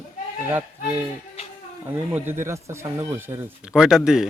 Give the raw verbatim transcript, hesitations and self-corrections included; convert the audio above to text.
রাত্রে আমি মসজিদের রাস্তার সামনে বসে রয়েছি। কয়টার দিয়ে?